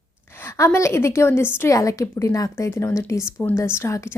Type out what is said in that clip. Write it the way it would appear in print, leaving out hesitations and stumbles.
ಆಮೇಲೆ ಇದಕ್ಕೆ ಒಂದಿಷ್ಟು ಏಲಕ್ಕಿ ಪುಡಿನ ಹಾಕ್ತಾಯಿದ್ದೀನಿ, ಒಂದು ಟೀ ಸ್ಪೂನ್ದಷ್ಟು ಹಾಕಿ.